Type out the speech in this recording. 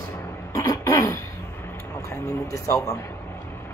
Okay, let me move this over.